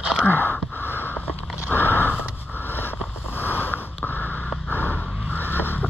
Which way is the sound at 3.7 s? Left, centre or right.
Left.